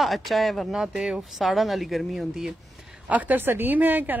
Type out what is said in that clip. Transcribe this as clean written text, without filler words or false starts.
अच्छा है, वरना ते साड़न वाली गर्मी होती है। अख्तर सलीम है।